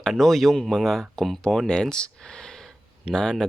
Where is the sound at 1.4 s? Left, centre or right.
Centre.